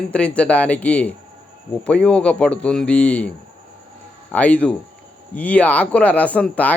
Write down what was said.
నియంత్రించడానికి ఉపయోగపడుతుంది. 5. ఈ ఆకుల రసం.